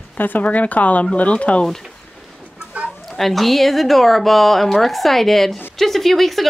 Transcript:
That's what we're going to call him, Little Toad. And he is adorable, and we're excited. Just a few weeks ago,